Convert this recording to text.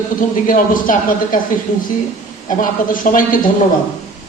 প্রথম দিকের অবস্থা আপনাদের কাছে শুনছি এবং আপনাদের সবাইকে ধন্যবাদ।